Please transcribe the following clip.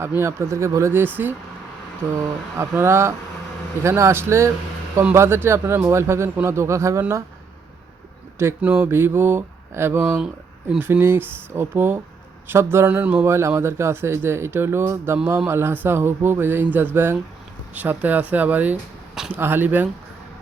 আমি আপনাদেরকে বলে দিয়েছি। তো আপনারা এখানে আসলে কম বাজেটে আপনারা মোবাইল পাবেন, কোনো ধোকা খাবেন না। টেকনো, ভিভো এবং ইনফিনিক্স, ওপো সব ধরনের মোবাইল আমাদের কাছে। এই যে এটা হলো দাম্মাম আলহাসা হুফুফ, এই যে ইনজাজ ব্যাংক, সাথে আছে আবারই আহালি ব্যাংক।